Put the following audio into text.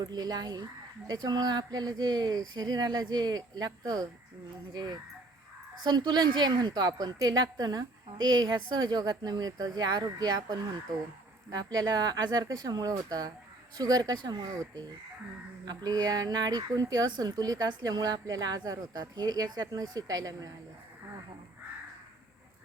जोडलेलं आहे. त्याच्यामुळं आपल्याला जे शरीराला जे लागतं, म्हणजे संतुलन जे म्हणतो आपण ते लागतं ना, ते ह्या सहजयोगातनं मिळतं. जे आरोग्य आपण म्हणतो, आपल्याला आजार कशामुळं होतात, शुगर कशामुळं होते, आपली नाडी कोणती असंतुलित असल्यामुळं आपल्याला आजार होतात, हे याच्यातनं शिकायला मिळालं. हा हा.